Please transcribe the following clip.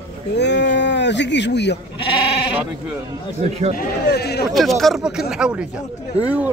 زكي شوية. وتتقربك الحوليه. ايوا.